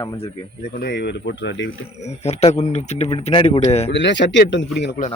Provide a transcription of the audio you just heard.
அமைஞ்சிருக்கு. இதை கொண்டு இவர் போட்டுருவா டேவிட். கரெக்டாக கொஞ்சம் பின்னாடி கொடு. இல்லை, சட்டி எடுத்து வந்து பிடிங்கக்குள்ள.